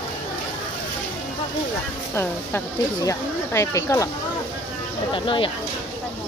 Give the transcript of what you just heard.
Ờ, ta cái gì ạ? Ai phải có lọ. Ta nói ạ.